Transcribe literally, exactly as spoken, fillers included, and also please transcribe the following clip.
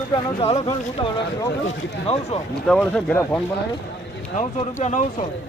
રૂપિયા નવસો. હાલો, થોડું ઉતાવળ રાખજો. નવસો. ઉતાવળ છે, ઘરે ફોન બનાવ્યો. નવસો રૂપિયા, નવસો.